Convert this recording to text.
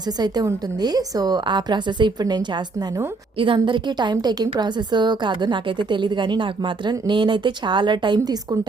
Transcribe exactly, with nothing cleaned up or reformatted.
అయితే ఉంటుంది. సో ఆ ప్రాసెస్ ఇప్పుడు నేను చేస్తున్నాను. ఇది అందరికీ time taking process కాదు, నాకైతే తెలియదు, కానీ నాకు మాత్రం నేనైతే చాలా టైం తీసుకుంటాను.